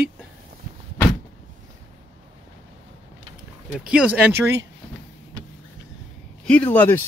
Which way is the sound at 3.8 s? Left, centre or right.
Centre.